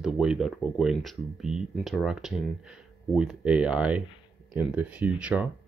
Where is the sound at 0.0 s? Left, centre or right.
Centre.